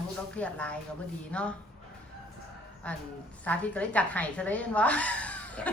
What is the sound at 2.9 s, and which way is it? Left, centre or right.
A woman's voice, centre.